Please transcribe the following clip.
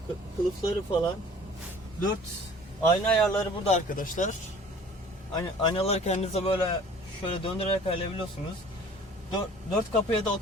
Kılıfları falan. 4 ayna ayarları burada arkadaşlar. Aynaları kendinize böyle şöyle döndürerek ayarlayabiliyorsunuz. 4 kapıya da.